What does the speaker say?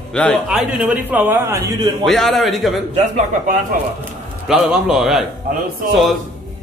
Right. So I doing it with the flour and you doing what? We add already, Kevin. Just black pepper and flour. Black pepper and flour, right. A little salt. Salt.